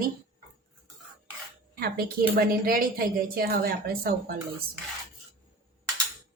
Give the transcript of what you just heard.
આપણી ખીર બનીને રેડી થઈ ગઈ છે. હવે આપણે સર્વ કરી લઈશું.